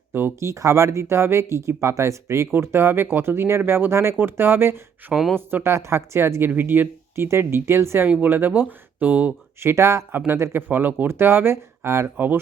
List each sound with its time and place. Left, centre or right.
0.1 s speech: right
0.3 s speech: right
8.0 s speech: right
9.6 s speech: right